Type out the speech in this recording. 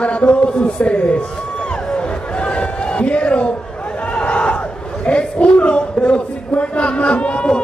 Para todos ustedes. Es uno de los 50 más guapos.